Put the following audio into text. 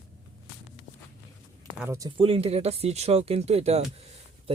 আর হচ্ছে ফুল ইনটেক একটা সিট সহ কিন্তু এটা।